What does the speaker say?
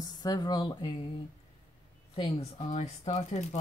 Several things. I started